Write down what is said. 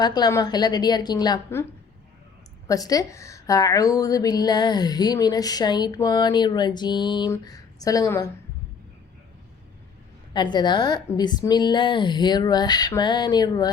பார்க்கலாமா? எல்லாம் ரெடியாக இருக்கீங்களா? ஃபஸ்ட்டு அஊது பில்லாஹி மினஷ் ஷைத்வானிர் ரஜீம் சொல்லுங்கம்மா. அடுத்ததான் பிஸ்மில்லாஹிர் ரஹ்மானிர்.